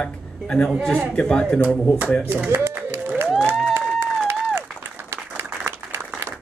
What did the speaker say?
And it'll just get back to normal hopefully at some point.